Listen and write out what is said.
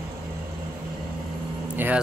It has